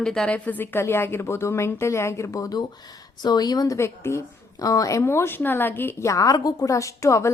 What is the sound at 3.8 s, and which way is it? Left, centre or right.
Speech, left.